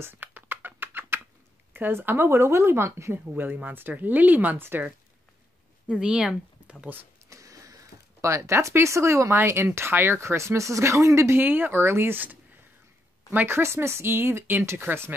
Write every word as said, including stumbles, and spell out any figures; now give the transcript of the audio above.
Because I'm a little Willy mon- Willy monster. Lily monster. I am. Doubles. But that's basically what my entire Christmas is going to be, or at least my Christmas Eve into Christmas.